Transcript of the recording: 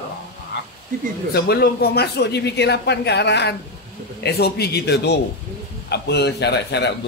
Sebelum kau masuk JPK 8 ke arahan SOP kita tu. Apa syarat-syarat untuk